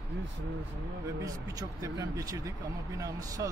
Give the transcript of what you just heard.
Ve biz birçok deprem geçirdik ama binamız sağ.